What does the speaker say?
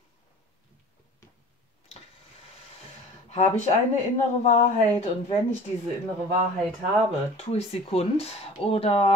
Habe ich eine innere Wahrheit und wenn ich diese innere Wahrheit habe, tue ich sie kund oder